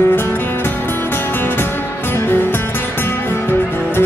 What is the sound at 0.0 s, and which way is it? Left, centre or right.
Music, left.